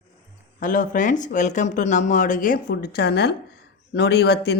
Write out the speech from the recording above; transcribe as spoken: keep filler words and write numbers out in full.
Hello friends, welcome to ನಮ್ಮ ಅಡುಗೆ food channel. ನೋಡಿ, ಇವತ್ತಿನ.